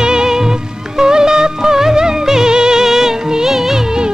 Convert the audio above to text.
फुलं खोलून दे.